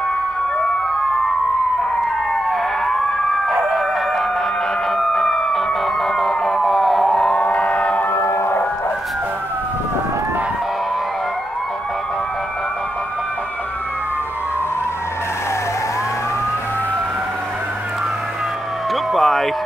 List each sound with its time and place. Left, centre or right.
4.9 s emergency vehicle: centre
7.3 s siren: left
8.1 s siren: left
19.1 s a sound: centre